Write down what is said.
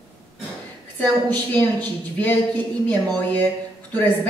Chcę uświęcić wielkie imię moje, które z